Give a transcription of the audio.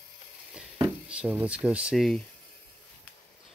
So let's go see.